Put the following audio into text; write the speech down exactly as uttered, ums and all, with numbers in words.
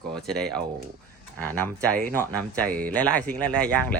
ก็จะได้เอา อ่าน้ำใจเนาะน้ำใจหลายๆสิ่งหลายๆอย่างแหละ.